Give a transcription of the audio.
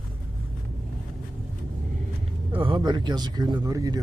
Aha, Bölükyazı köyüne doğru gidiyor.